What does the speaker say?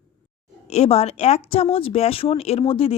এবার 1 চামচ বেসন এর মধ্যে দিয়ে।